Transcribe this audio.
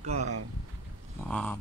Ka.